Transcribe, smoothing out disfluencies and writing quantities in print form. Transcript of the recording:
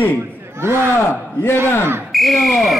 2, 1, idemo!